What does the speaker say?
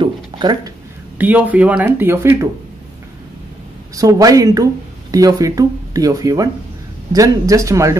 Correct? T of E1 and T of E2. So Y into T of E2, T of E1. Then just multiply.